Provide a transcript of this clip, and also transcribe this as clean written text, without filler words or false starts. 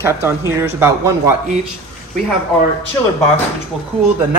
Kapton heaters, about 1 watt each. We have our chiller box, which will cool the